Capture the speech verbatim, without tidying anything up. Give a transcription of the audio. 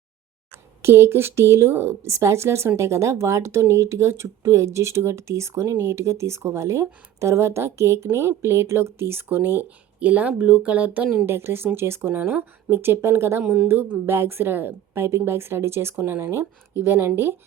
Cake steel spatulas ఉంటాయి కదా, వాటితో నీట్గా చుట్టూ అడ్జస్ట్ గట్టు తీసుకొని నీట్గా తీసుకోవాలి. తర్వాత కేక్ని ప్లేట్లోకి తీసుకొని ఇలా బ్లూ కలర్తో నేను డెకరేషన్ చేసుకున్నాను. మీకు చెప్పాను కదా ముందు bags piping bags ready చేసుకున్నానని, ఇవేనండి.